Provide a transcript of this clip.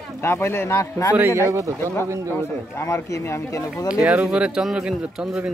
না পাইলে না উপরে ইয়ে হইব তো, চন্দ্রবিন্দু। আমার কি আমি কেন খেয়ার উপরে চন্দ্রবিন্দু।